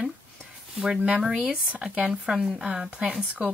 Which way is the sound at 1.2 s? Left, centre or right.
Centre.